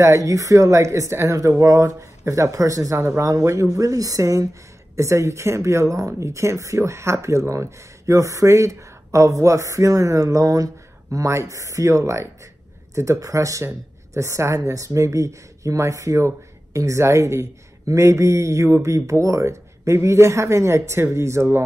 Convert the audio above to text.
That you feel like it's the end of the world if that person's not around. What you're really saying is that you can't be alone. You can't feel happy alone. You're afraid of what feeling alone might feel like. The depression, the sadness. Maybe you might feel anxiety. Maybe you will be bored. Maybe you didn't have any activities alone.